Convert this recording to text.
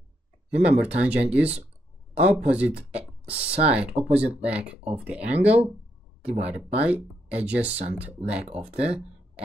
Remember, tangent is opposite side, opposite leg of the angle divided by adjacent leg of the